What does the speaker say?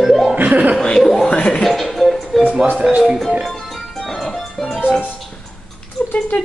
Wait, what? His mustache, pubic hair. Oh, that makes sense.